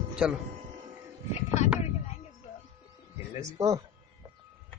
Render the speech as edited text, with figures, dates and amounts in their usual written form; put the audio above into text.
चलो। कहाँ तोड़ के लाएंगे इसको? इसको।